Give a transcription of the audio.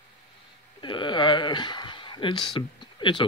It's